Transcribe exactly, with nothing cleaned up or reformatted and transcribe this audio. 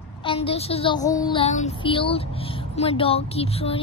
And this is the whole down field. My dog keeps running.